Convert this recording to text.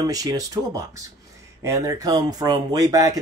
Machinist Toolbox. And they come from way back in